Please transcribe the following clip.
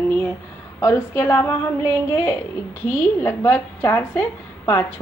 है। और उसके अलावा हम लेंगे घी लगभग 4 से 5।